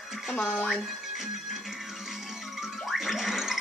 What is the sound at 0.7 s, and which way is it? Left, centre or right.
Music, centre.